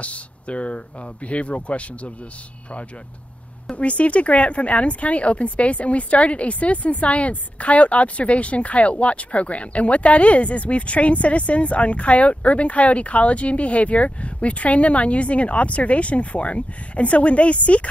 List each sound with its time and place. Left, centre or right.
0.0 s speech: left
3.7 s speech: left